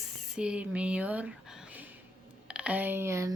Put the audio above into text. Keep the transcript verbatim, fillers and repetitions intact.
Si Mayor. Ayan.